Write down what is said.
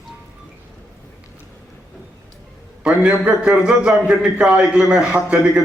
पण नेमकं कर्जत जामखेडनी का ऐकलं नाही हा कधी कधी.